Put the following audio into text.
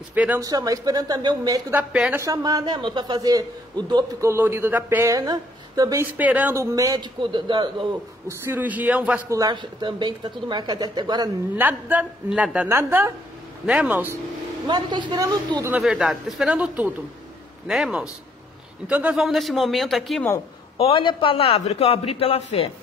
Esperando chamar, esperando também o médico da perna chamar, né, irmão? Para fazer o dope colorido da perna. Também esperando o médico, o cirurgião vascular também, que está tudo marcado até agora, nada, nada, nada, né, irmãos? Mas está esperando tudo, na verdade, está esperando tudo, né, irmãos? Então nós vamos nesse momento aqui, irmão, olha a palavra que eu abri pela fé.